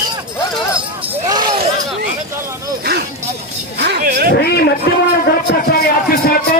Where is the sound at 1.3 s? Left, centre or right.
Centre.